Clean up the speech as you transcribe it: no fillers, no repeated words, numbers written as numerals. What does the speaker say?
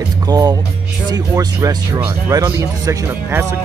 It's called Seahorse Restaurant, right on the intersection of Passic.